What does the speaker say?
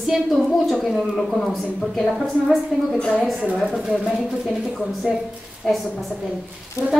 Siento mucho que no lo conocen, porque la próxima vez tengo que traérselo, porque México tiene que conocer eso, Passatelli. Pero